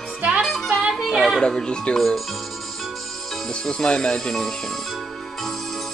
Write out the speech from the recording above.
Stop spazzing out. Alright, whatever, just do it. This was my imagination.